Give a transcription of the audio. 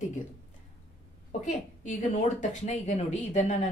ತೆಗೆಯೋದು. ಓಕೆ, ಈಗ ನೋಡಿದ ತಕ್ಷಣ ಈಗ ನೋಡಿ, ಇದನ್ನು ನಾನು.